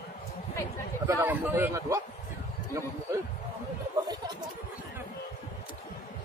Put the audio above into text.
Ada ka mamukoy nga duwa? Nga mamukoy.